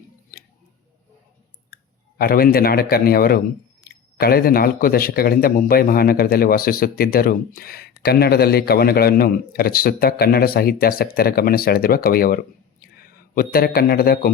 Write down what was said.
ಅರವಿಂದ ನಾಡಕರ್ಣಿಯವರು ಕಳೆದ 4 ದಶಕಗಳಿಂದ ಮುಂಬೈ ಮಹಾನಗರದಲ್ಲಿ ವಾಸಿಸುತ್ತಿದ್ದರೂ ಕನ್ನಡದಲ್ಲಿ ಕವನಗಳನ್ನು ರಚಿಸುತ್ತಾ ಕನ್ನಡ ಸಾಹಿತ್ಯಾಸಕ್ತರ ಗಮನ ಸೆಳೆದಿರುವ ಕವಿಯವರು. ಉತ್ತರ ಕನ್ನಡದ.